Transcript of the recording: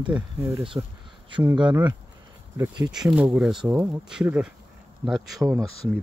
그래서 중간을 이렇게 취목을 해서 키를 낮춰 놨습니다.